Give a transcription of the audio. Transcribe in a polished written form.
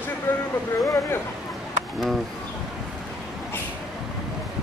No.